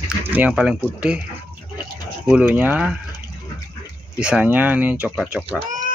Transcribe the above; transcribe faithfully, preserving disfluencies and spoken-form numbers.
Ini yang paling putih bulunya, sisanya ini coklat-coklat.